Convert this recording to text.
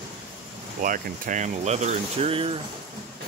Black and tan leather interior.